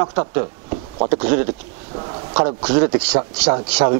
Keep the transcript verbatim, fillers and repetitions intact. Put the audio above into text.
なくたって、こうやって崩れて、彼崩れてきちゃ、きちゃ、きちゃう。